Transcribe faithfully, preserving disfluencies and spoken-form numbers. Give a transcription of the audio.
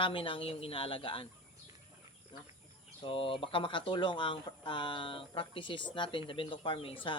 Na ang iyong inaalagaan. No? So baka makatulong ang ang practices natin sa bentong farming sa.